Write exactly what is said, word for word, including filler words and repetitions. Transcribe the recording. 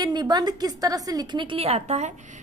निबंध किस तरह से लिखने के लिए आता है।